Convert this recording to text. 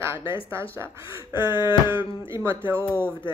Ne Staša. Imate ovde.